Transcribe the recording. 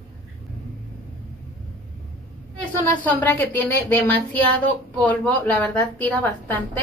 Es una sombra que tiene demasiado polvo, la verdad tira bastante.